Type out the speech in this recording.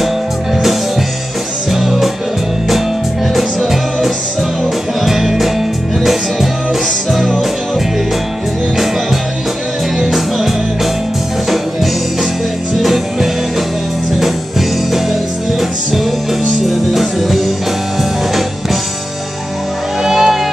'Cause he's oh so good, and he's oh so kind, and he's oh so healthy in his body and his mind. He's a well-respected man about town, the best in circus 72.